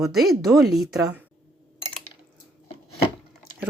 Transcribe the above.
Води до літра.